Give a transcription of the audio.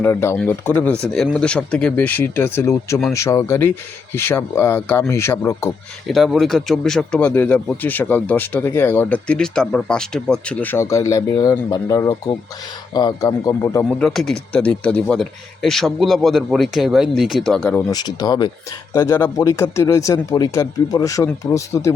Download করে ফেলছেন। এর মধ্যে সবথেকে বেশিটা ছিল উচ্চমান সহকারী হিসাব কাম হিসাবরক্ষক। এটার পরীক্ষা 24 অক্টোবর 2025 সকাল 10টা থেকে 11টা 30। তারপর 5টি পদ ছিল সহকারী লাইব্রেরিয়ান, ভান্ডার রক্ষক, কাম কম্পিউটার মুদ্রাক্ষিক ইত্যাদি ইত্যাদি পদের। এই সবগুলো পদের পরীক্ষায় ভাই লিখিত আকারে অনুষ্ঠিত হবে। তাই যারা পরীক্ষার্থী রয়েছেন, পরীক্ষার প্রিপারেশন প্রস্তুতি।